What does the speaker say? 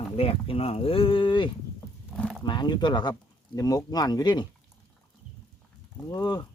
แรกพี่น้องเอ้ยหมานอยู่ตัวเหรอครับเดี๋ยวหมกงอนอยู่ดินี่ โอ้